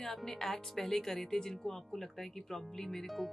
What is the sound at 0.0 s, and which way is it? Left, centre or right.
Speech, centre.